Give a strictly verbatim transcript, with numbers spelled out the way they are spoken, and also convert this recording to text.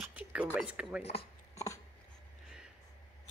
Ты, Баська моя.